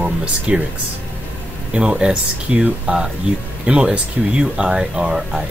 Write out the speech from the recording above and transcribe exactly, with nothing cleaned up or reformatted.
Mosquirix. M O S Q I U M O S Q U I R I.